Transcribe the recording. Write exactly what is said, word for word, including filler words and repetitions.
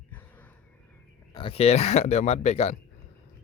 โอเคนะ เดี๋ยวมัดเบ็ดก่อน